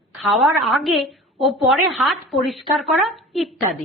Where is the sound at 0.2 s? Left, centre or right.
Centre.